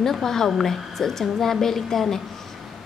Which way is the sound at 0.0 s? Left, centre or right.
Centre.